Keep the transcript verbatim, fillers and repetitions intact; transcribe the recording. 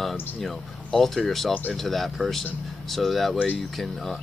Um, you know, alter yourself into that person, so that way you can uh,